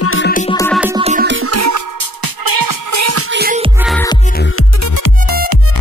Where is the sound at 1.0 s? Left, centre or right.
Right.